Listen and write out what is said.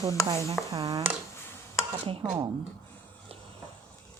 คนไปนะคะ ผัดให้หอม